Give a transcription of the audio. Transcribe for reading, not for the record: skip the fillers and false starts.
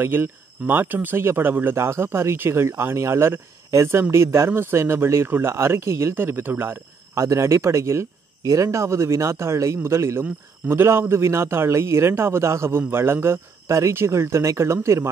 முறையில் மாற்றம் செய்யப்படவுள்ளதாக பரீட்சைகள் ஆணையாளர் SMD Dharmasena வெளியிட்டுள்ள அறிக்கையில் தெரிவித்துள்ளார். அதன் அடிப்படையில் இரண்டாவது வினாத்தாளை முதலிலும் முதலாவது வினாத்தாளை இரண்டாவதாகவும் வழங்க பரீட்சைகள் திணைக்களம் தீர்மானித்துள்ளது.